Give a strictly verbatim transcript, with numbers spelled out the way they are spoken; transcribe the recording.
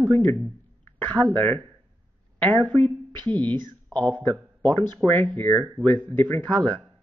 I'm going to color every piece of the bottom square here with different color.